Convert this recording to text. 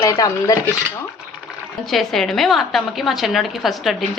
అయితే అందరికి ఇష్టం. చేసేయడమే. మా అత్తమ్మకి మా చిన్నోడికి ఫస్ట్ వడ్డించి.